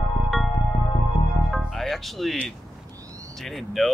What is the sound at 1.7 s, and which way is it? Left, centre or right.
Speech, centre.